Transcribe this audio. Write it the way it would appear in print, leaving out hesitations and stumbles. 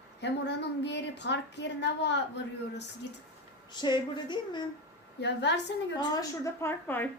Hem oranın bir yeri park yerine varıyor orası. Git. Şey burada değil mi? Ya versene götür. Aa, şurada park var.